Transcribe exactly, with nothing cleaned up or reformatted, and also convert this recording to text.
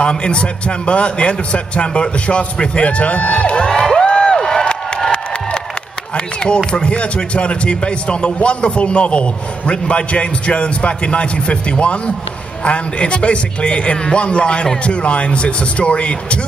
Um, in September, the end of September, at the Shaftesbury Theatre. And it's called From Here to Eternity, based on the wonderful novel written by James Jones back in nineteen fifty-one. And it's basically, in one line or two lines, it's a story, two